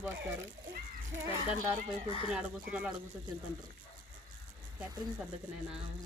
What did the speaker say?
పోస్తారు, పెడతంటారు, పోయి కూర్చుని ఆడ కూర్చున్న వాళ్ళు ఆడ కూర్చొని తింటుంటారు. క్యాటరింగ్ పద్ధతి నైనా.